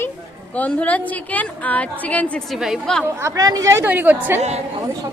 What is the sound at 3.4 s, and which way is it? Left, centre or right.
Speech, right.